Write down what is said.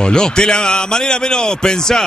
De la manera menos pensada.